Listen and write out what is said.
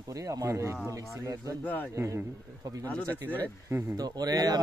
করি। আমার এই কলিগ ছিল একজন, হবিগঞ্জে চাকরি করে, তো ওরে।